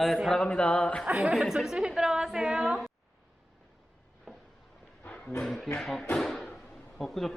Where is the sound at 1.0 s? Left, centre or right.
Centre.